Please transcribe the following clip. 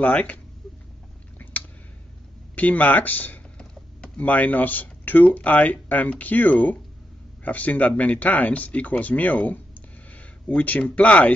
Like Pmax minus 2IMQ, have seen that many times, equals mu, which implies